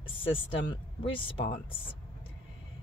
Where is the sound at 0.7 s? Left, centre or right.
Left.